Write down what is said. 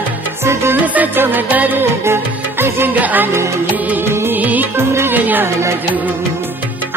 Segun sachong darga ajinga anyi kumrga laju.